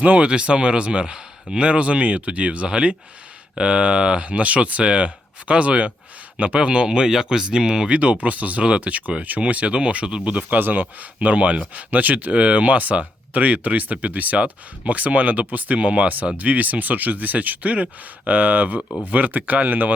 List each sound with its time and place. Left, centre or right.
0.0 s speech: right
18.8 s speech: left
19.0 s speech: right